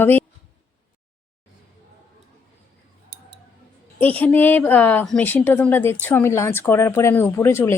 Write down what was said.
এখানে মেশিনটা তোমরা দেখছো, আমি লাঞ্চ করার পরে আমি উপরে চলে